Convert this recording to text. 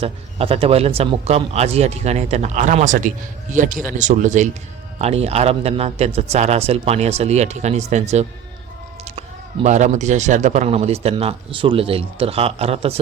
आता त्या बैलांचा मुक्काम आज या ठिकाणी आहे. त्यांना आरामासाठी या ठिकाणी सोडलं जाईल आणि आराम त्यांना त्यांचा चारा असेल, पाणी असेल, या ठिकाणीच त्यांचं बारामतीच्या शारदा प्रांगणामध्येच त्यांना सोडलं जाईल. तर हा रथाचं.